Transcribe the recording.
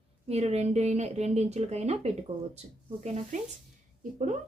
మీరు 2 ఇంచులకైనా పెట్టుకోవచ్చు. ఓకేనా ఫ్రెండ్స్? ఇప్పుడు.